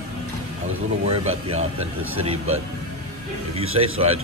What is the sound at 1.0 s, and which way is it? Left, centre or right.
Speech, centre.